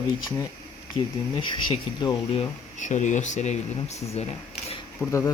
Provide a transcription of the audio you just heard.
İçine girdiğinde şu şekilde oluyor. Şöyle gösterebilirim sizlere. Burada da.